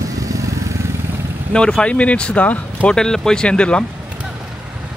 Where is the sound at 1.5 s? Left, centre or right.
Centre.